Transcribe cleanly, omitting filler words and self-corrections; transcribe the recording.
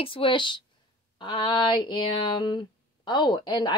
Wish. I am... Oh, and I